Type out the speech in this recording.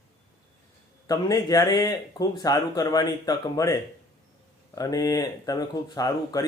તમને જ્યારે ખૂબ સારું કરવાની તક મળે અને તમે ખૂબ સારું કરી.